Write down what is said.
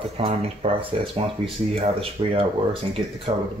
The priming process once we see how the spray out works and get the color.